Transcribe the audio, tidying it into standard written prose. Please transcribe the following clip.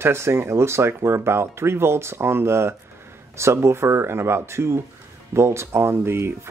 Testing, it looks like we're about 3 volts on the subwoofer and about 2 volts on the